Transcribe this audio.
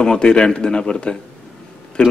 होते ही रेंट देना पड़ता है। फिर।